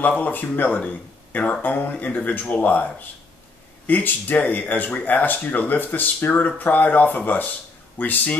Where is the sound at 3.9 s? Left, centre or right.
Left.